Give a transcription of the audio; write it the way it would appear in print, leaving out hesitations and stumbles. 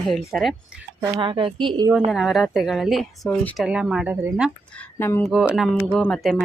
ಹೇಳ್ತಾರೆ. ಸೊ ಹಾಗಾಗಿ ಈ ಒಂದು ನವರಾತ್ರಿಗಳಲ್ಲಿ ಇಷ್ಟೆಲ್ಲ ಮಾಡೋದ್ರಿಂದ ನಮಗೂ ಮತ್ತು.